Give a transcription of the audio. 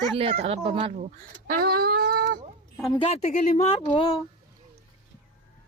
তুললে তার আব্বা মারবো। আমি গাড়িতে গেলি মারবো।